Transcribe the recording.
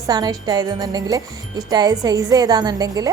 ആണ് ഇഷ്ടമായതെന്നുണ്ടെങ്കിൽ, ഇഷ്ടമായ സൈസ് ഏതാണെന്നുണ്ടെങ്കിൽ.